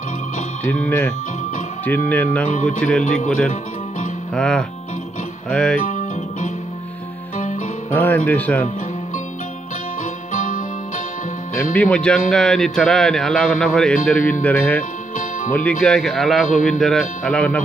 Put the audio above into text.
Tinne, tinne, nanngotiren, liggoɗen. Haa, ay. Ay, ndeysaan. En mbii mo janngaani, taraani, alaa ko nafata e nder winndere he. Mo liggaaki, alaa ko winndere, alaa ko nafata.